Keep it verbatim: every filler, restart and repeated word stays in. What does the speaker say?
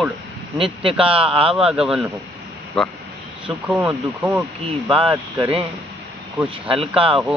नित्य का आवागमन हो। वाह। सुखों दुखों की बात करें, कुछ हल्का हो।